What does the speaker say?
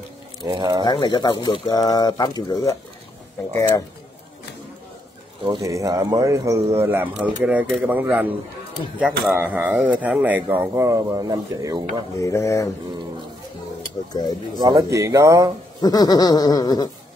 Vậy hả? Tháng này cho tao cũng được 8,5 triệu á. Thằng ke. Tôi thì hả mới làm hư cái bắn ranh, chắc là hả tháng này còn có 5 triệu quá. Gì đó ha. Ừ. Thôi kệ đi. Lo nói chuyện đó.